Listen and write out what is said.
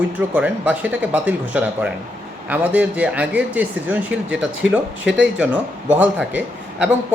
Withdraw করেন বা সেটাকে বাতিল ঘোষণা করেন। আমাদের যে আগের যে সৃজনশীল যেটা ছিল সেটাই যেন বহাল থাকে এবং।